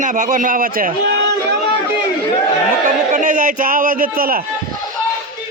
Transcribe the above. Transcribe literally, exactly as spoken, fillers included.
ना भगवान बाबाच्या. मुक मुक नाही जायचं, आवाज देत चला.